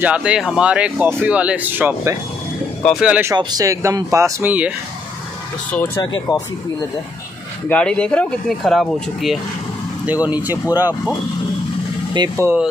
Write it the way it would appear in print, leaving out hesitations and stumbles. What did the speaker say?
जाते हैं हमारे कॉफ़ी वाले शॉप पे। कॉफ़ी वाले शॉप से एकदम पास में ही है, तो सोचा कि कॉफ़ी पी लेते हैं। गाड़ी देख रहे हो कितनी ख़राब हो चुकी है, देखो नीचे पूरा आपको पेपर।